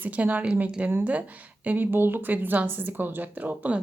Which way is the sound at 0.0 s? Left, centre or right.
Right.